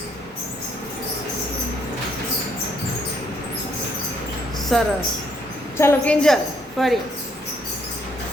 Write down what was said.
સરસ. ચાલો કિંજલ, ફરી.